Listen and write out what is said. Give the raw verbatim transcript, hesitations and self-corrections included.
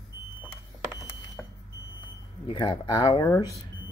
You have hours.